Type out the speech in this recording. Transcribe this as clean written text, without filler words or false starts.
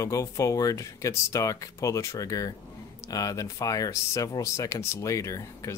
Go forward, get stuck, pull the trigger, then fire several seconds later, because